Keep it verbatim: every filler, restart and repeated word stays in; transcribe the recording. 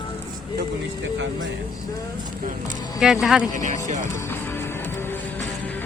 Yok, bunu işte karma ya. Geldi hadi. Yeni aşağı aldım.